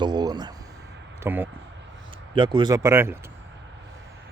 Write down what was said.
Задоволений. Тому дякую за перегляд.